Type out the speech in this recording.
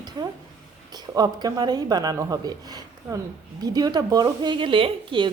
পিঠা of ক্যামেরাই বানানো হবে, কারণ ভিডিওটা বড় হয়ে গেলে কেউ।